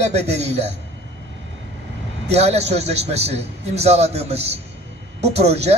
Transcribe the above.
Bedeliyle ihale sözleşmesi imzaladığımız bu proje.